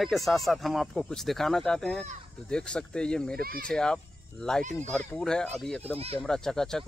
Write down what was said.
के साथ साथ हम आपको कुछ दिखाना चाहते हैं। तो देख सकते हैं ये मेरे पीछे आप लाइटिंग भरपूर है, अभी एकदम कैमरा चकाचक।